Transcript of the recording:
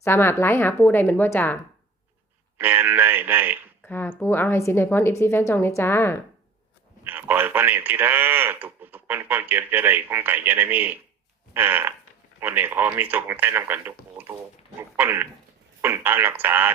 สามารถไลน์หาปู่ได้แม่นบ่จ้า แม่น ได้ ได้ ค่ะ ปู่เอาให้ศีลให้พรเอฟซีแฟนช่องนี้จ้า ขอให้พรเอฟซีเด้อ ทุกผู้ทุกคน ความเจ็บอย่าได้ ความไข้อย่าได้มี วันนี้ขอมีสุขมีชัยนำกันทุกผู้ทุกคน คุณพระรักษา